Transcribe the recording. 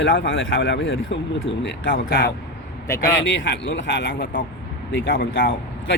เล่าให้ฟังแต่คราวแล้วไม่ใช่ที่มือถือเนี่ย9,900 แต่ก็ อันนี้หัดลดราคาล้างสต็อกนี่9,900ก็